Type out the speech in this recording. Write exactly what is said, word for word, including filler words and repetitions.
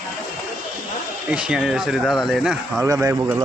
इस यहाँनिर यसरी दादाले होइन हल्का ब्याग बोकेर।